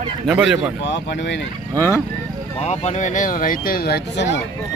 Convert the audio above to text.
Number చెప్పండి. బాగా పని పోయినాయి. ఆ? బాగా పని పోయినాయి. రైతు సొమ్ము.